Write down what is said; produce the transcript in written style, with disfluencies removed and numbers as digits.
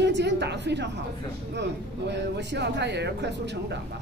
因为今天打得非常好，我希望他也是快速成长吧。